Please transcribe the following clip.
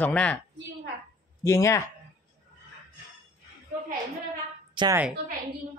สองหน้า ยิงค่ะ ยิงใช่ ตัวแผงใช่ไหมคะ ใช่ ตัวแผงยิง